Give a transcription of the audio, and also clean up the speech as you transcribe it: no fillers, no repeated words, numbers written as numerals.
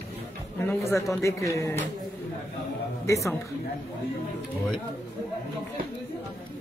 Maintenant, vous attendez que décembre. Oui.